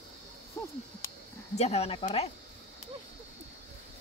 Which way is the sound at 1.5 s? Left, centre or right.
Left.